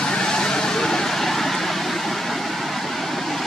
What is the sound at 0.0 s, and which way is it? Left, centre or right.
Vehicle, left.